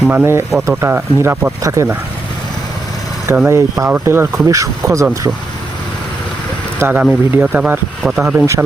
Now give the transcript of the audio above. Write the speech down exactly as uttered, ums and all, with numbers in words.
মানে অতটা নিরাপদ থাকে না, কেননা এই পাওয়ার টিলার খুবই সূক্ষ্ম যন্ত্র। তা আগামী ভিডিওতে আবার কথা হবে ইনশাল্লাহ।